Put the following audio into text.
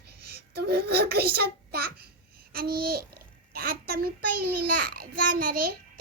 तुम्ही बघू शकता. आणि आता मी पहिलीला जाणार आहे.